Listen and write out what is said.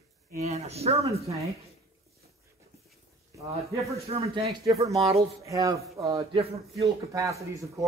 And a Sherman tank, different Sherman tanks, different models have different fuel capacities, of course.